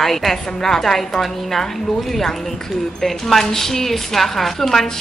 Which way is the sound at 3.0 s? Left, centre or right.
Centre.